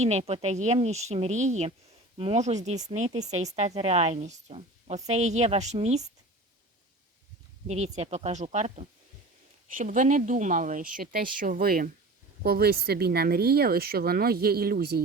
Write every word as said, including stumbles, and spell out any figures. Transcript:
Найпотаємніші мрії можуть здійснитися і стати реальністю. Оце і є ваш міст. Дивіться, я покажу карту. Щоб ви не думали, що те, що ви колись собі намріяли, що воно є ілюзією.